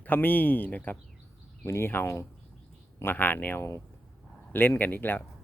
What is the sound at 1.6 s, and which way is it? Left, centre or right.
Speech, left.